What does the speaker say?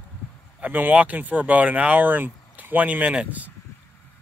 I've been walking for about an hour and 20 minutes.